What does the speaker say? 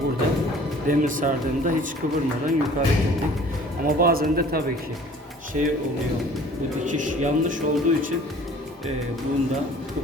Burada demin sardığımda hiç kıvırmadan yukarı geldik. Ama bazen de tabii ki şey oluyor. Bu dikiş yanlış olduğu için bunda.